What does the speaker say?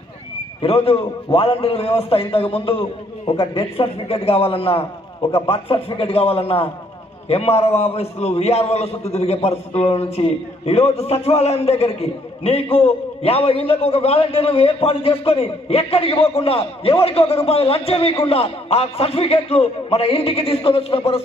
ఈరోజు వాలంటీర్ల వ్యవస్థ ఇంతకు ముందు ఒక డెత్ సర్టిఫికేట్ కావాలన్నా, ఒక బర్త్ సర్టిఫికేట్ కావాలన్నా ఎంఆర్ఓ ఆఫీసులు, విఆర్ఓల చుట్టూ తిరిగే పరిస్థితుల నుంచి ఈరోజు సచివాలయం దగ్గరికి నీకు 50 ఇళ్ళకు ఒక వాలంటీర్లు ఏర్పాటు చేసుకొని ఎక్కడికి పోకుండా, ఎవరికి ఒక రూపాయి లంచం ఇవ్వకుండా ఆ సర్టిఫికెట్లు మన ఇంటికి తీసుకొని వచ్చిన పరిస్థితి.